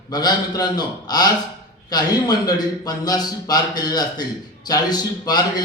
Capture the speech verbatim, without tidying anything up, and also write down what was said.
बघा मित्रांनो, आज काही मंडळी पन्नासशी पार केलेल्या असतील, चाळीसशी पार गेले.